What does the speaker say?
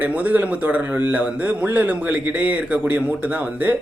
முதுகெலும்பு தொடரில் வந்து முள்ளெலும்புகளுக்கு இடையே இருக்கக்கூடிய மூட்டு தான் வந்து